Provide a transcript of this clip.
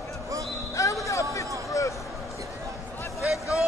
Hey, we got 50, Chris.